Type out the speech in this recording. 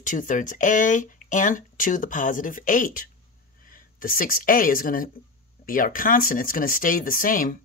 2/3 a and 2 to the positive 8. The 6a is going to be our constant. It's going to stay the same.